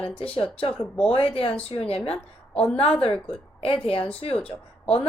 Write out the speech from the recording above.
뜻이었죠. 그럼 뭐에 대한 수요냐면 another good에 대한 수요죠.